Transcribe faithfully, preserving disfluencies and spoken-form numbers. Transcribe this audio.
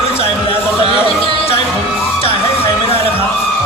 ด้วยใจไปแล้วแต่ตอนนี้ใจผมจ่ายให้ใครไม่ได้แล้วครับ